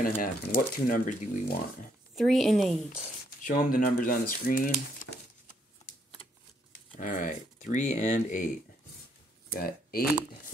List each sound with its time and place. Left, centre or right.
0.0 s speech: left
2.1 s a woman's voice: centre
3.4 s speech: left
5.0 s a sound: left
7.0 s speech: left
9.5 s speech: left